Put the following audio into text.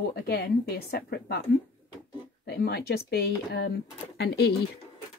Again, be a separate button, but it might just be an E.